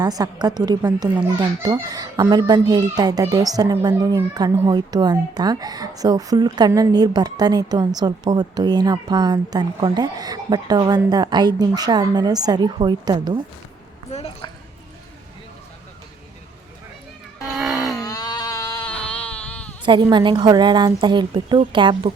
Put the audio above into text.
ಸಖತ್ ಉರಿ ಬಂತು ನನಗಂತೂ. ಆಮೇಲೆ ಬಂದು ಹೇಳ್ತಾ ಇದ್ದ, ದೇವಸ್ಥಾನಕ್ಕೆ ಬಂದು ನಿನ್ನ ಕಣ್ಣು ಹೋಯಿತು ಅಂತ. ಸೊ ಫುಲ್ ಕಣ್ಣಲ್ಲಿ ನೀರು ಬರ್ತಾನೆ ಇತ್ತು ಒಂದು ಸ್ವಲ್ಪ ಹೊತ್ತು, ಏನಪ್ಪ ಅಂತ ಅಂದ್ಕೊಂಡೆ. ಬಟ್ ಒಂದು 5 ನಿಮಿಷ ಆದಮೇಲೆ ಸರಿ ಹೋಯ್ತದು. ಸರಿ, ಮನೆಗೆ ಹೊರಡೋಣ ಅಂತ ಹೇಳಿಬಿಟ್ಟು ಕ್ಯಾಬ್ ಬುಕ್.